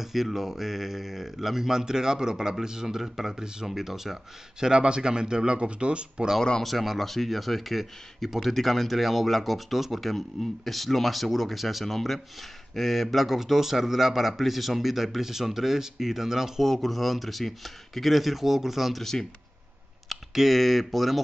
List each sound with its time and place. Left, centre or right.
0.0 s speech: centre
4.6 s speech: right
6.6 s speech: centre
16.6 s speech: centre
20.3 s speech: centre